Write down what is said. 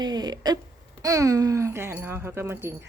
อึ๊บแต่น้องเขาก็มากิน